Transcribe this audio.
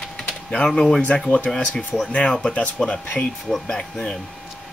Now, I don't know exactly what they're asking for it now, but that's what I paid for it back then.